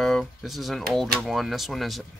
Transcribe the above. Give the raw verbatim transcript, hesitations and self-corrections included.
This is an older one. This one is